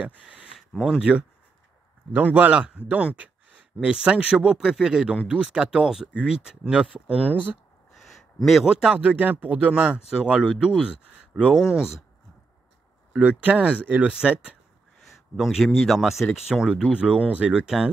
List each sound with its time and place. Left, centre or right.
0.0 s a sound: right
0.7 s speech: centre
2.1 s speech: right
2.5 s speech: right
7.9 s a sound: centre
8.6 s speech: centre
9.0 s speech: right
9.7 s speech: right
13.2 s speech: right
15.3 s speech: centre
16.9 s speech: right